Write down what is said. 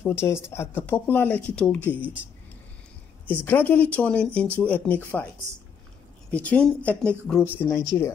Protest at the popular Lekki Toll Gate is gradually turning into ethnic fights between ethnic groups in Nigeria.